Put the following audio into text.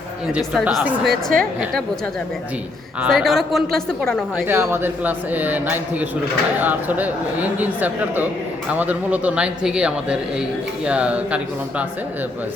ইনজেক্টরটা servicing হয়েছে, এটা বোঝা যাবে। জি। স্যার, এটা ওরা কোন ক্লাসে পড়ানো হয়? এটা আমাদের ক্লাস 9 থেকে শুরু করা হয়। আসলে ইঞ্জিন চ্যাপ্টার তো আমাদের মূলত 9 থেকে আমাদের এই কারিকুলামটা আছে।